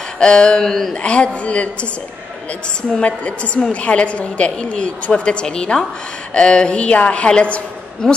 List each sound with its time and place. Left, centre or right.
0.2 s a sound: centre
0.9 s a woman's voice: left
2.9 s a woman's voice: left